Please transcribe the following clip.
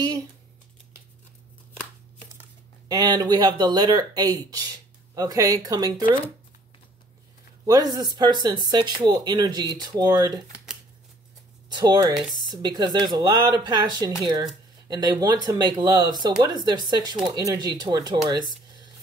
And we have the letter H, okay, coming through. What is this person's sexual energy toward Taurus? Because there's a lot of passion here and they want to make love. So what is their sexual energy toward Taurus?